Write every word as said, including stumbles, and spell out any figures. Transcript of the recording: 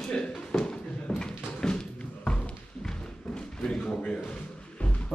Shit. We didn't come up here.